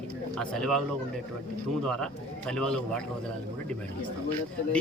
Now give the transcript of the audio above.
ఆ చలివాగులో ఉండేటువంటి తూము ద్వారా చలివాగులో వాటర్ వదలాలని కూడా డిమాండ్ చేస్తాం.